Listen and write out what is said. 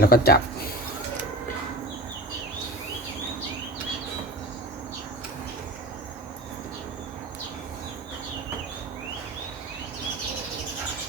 แล้วก็จับ